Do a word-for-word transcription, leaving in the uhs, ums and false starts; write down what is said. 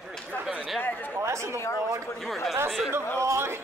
You were gunning him. Oh, that's in the vlog. You were gunning me. That's in the vlog.